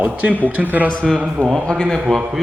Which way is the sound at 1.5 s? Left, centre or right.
Centre.